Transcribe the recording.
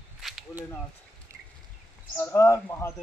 Bholenath, Har Har Mahadev.